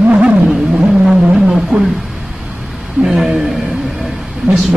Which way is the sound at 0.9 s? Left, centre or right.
Centre.